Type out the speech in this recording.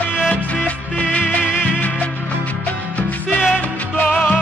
Mi existir. Siento.